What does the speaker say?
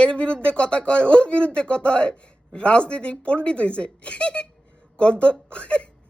এর বিরুদ্ধে কথা কয়, ওর বিরুদ্ধে কথা হয়, রাজনীতিক পণ্ডিত হইছে কত।